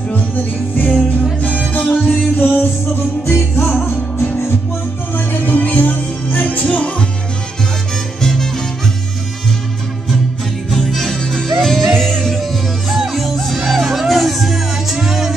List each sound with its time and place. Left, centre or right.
0.7 s music: left
2.0 s music: left
5.1 s music: left
8.2 s music: centre
10.7 s music: centre